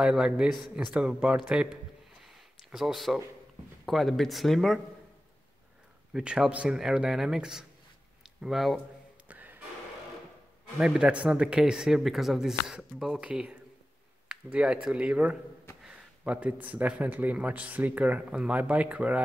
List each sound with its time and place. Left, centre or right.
0.0 s speech: centre
2.2 s a sound: centre
3.8 s speech: centre
6.1 s speech: centre
9.3 s music: right
10.8 s a man's voice: centre